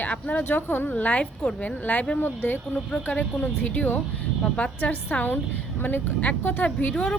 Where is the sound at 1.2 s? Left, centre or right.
Centre.